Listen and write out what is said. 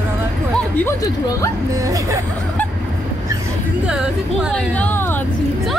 돌아갈 거예요. 어, 이번 주에 돌아가? 네. 진짜요, Oh my god, 진짜?